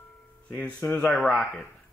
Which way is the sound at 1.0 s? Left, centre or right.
Centre.